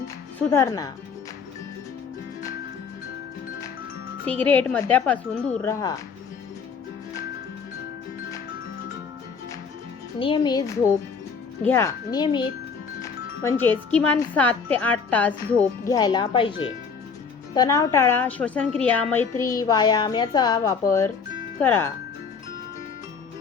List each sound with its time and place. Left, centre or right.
0.3 s a woman's voice: centre
4.4 s a woman's voice: centre
10.2 s a woman's voice: centre
11.6 s a woman's voice: centre
13.6 s a woman's voice: centre